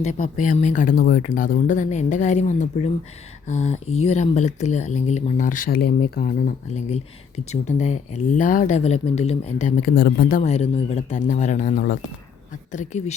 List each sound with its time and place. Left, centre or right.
0.0 s speech: left